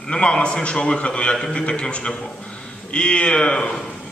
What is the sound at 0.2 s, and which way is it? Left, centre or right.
A man's voice, centre.